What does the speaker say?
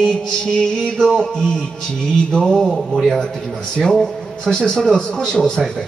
一度一度盛り上がってきますよ。そしてそれを少し抑えて。